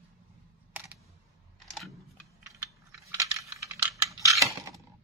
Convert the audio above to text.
(no speech)